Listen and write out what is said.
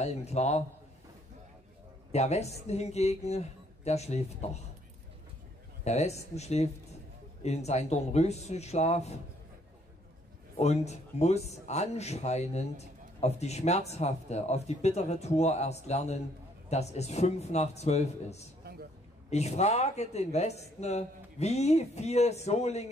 Allen klar. Der Westen hingegen, der schläft noch. Der Westen schläft in seinen Dornröschenschlaf und muss anscheinend auf die schmerzhafte, auf die bittere Tour erst lernen, dass es 5 nach 12 ist. Ich frage den Westen, wie viel Solingen